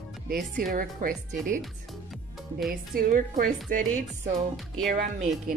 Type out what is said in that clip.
They still requested it. They still requested it, so here I'm making.